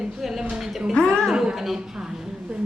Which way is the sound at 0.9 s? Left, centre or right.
Centre.